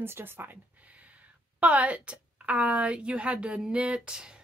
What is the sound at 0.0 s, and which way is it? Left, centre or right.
Speech, right.